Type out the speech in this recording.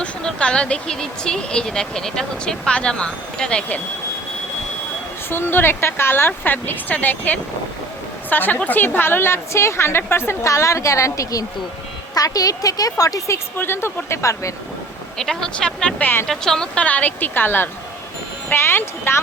সুন্দর কালার দেখিয়ে দিচ্ছি। এই যে দেখেন, এটা হচ্ছে পাজামা। এটা দেখেন, সুন্দর একটা কালার, ফ্যাব্রিক্সটা দেখেন। আশা করছি ভালো লাগছে। 100% কালার গ্যারান্টি কিন্তু। 38 থেকে 46 পর্যন্ত পড়তে পারবেন। এটা হচ্ছে আপনার প্যান্ট। এটা চমৎকার আরেকটি কালার প্যান্ট, দাম।